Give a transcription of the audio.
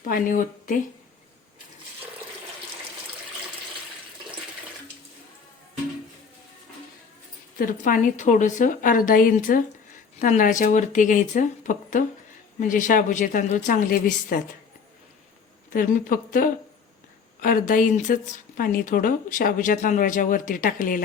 पाणी ओतते. तर पाणी थोडंसं अर्धा इंच तांदळाच्या वरती घ्यायचं फक्त, म्हणजे शाबूचे तांदूळ चांगले भिजतात. तर मी फक्त अर्धा इंचच पाणी थोडं शाबूच्या तांदळाच्या वरती टाकलेलं.